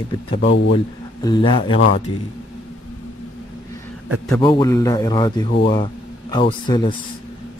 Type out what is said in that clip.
بالتبول اللا إرادي. التبول اللا إرادي هو أو سلس.